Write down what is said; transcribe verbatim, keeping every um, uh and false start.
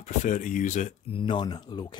I prefer to use a non-low